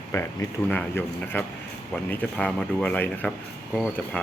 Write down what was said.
8 มิถุนายนนะครับ วันนี้จะพามาดูอะไรนะครับ ก็จะพา